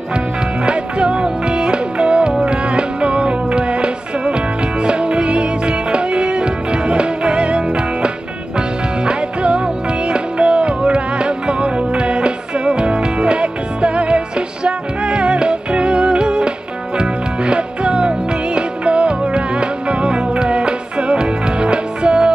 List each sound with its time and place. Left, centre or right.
0.7 s music: right